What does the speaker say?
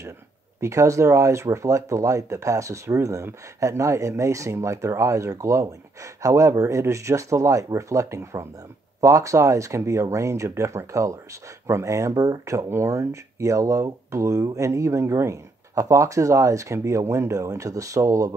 Because their eyes reflect the light that passes through them, at night it may seem like their eyes are glowing. However, it is just the light reflecting from them. Fox eyes can be a range of different colors, from amber to orange, yellow, blue, and even green. A fox's eyes can be a window into the soul of a